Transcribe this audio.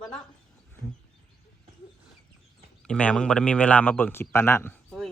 บ่เนาะ อีแม่มึงบ่ได้มีเวลามาเบิ่งคลิปปานนั้น เฮ้ย